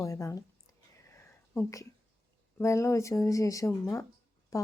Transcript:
പോയതാണ്. ഓക്കെ, വെള്ളം ഒഴിച്ചതിന് ശേഷം ഉമ്മ.